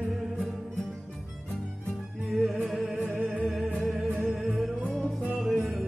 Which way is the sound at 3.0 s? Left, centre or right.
Right.